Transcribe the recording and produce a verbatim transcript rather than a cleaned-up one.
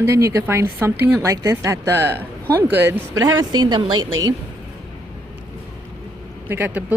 And then you can find something like this at the Home Goods, but I haven't seen them lately. They got the blue.